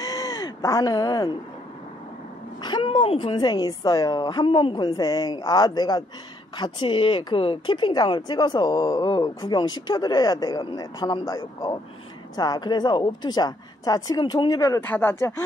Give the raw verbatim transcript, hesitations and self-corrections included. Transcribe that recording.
나는 한몸 군생이 있어요. 한몸 군생. 아, 내가 같이 그 키핑장을 찍어서 구경시켜드려야 되겠네. 다남다요거. 자, 그래서 옵투샤. 자, 지금 종류별로 다 닫죠.